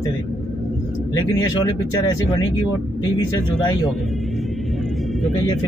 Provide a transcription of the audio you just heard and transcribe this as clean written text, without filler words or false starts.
थे। लेकिन ये शोले पिक्चर ऐसी बनी कि वो टीवी से जुदा ही हो गई, क्योंकि ये।